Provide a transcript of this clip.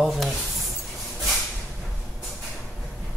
Indulgence.